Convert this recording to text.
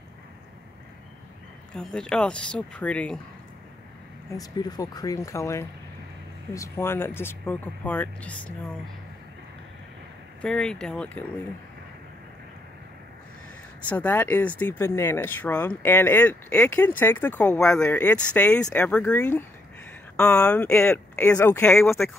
Oh, it's so pretty. Nice beautiful cream color. There's one that just broke apart just now. Very delicately. So that is the banana shrub, and it can take the cold weather. It stays evergreen. It is okay with the